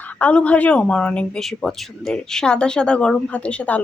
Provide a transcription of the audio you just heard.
আলু ভাজাও আমার অনেক বেশি পছন্দের। সাদা সাদা গরম ভাতের সাথে আলু।